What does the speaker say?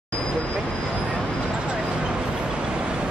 Ballpen?